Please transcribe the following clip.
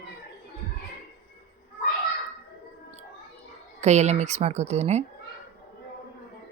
ಕೈಯಲ್ಲೇ ಮಿಕ್ಸ್ ಮಾಡ್ಕೊತಿದ್ದೀನಿ.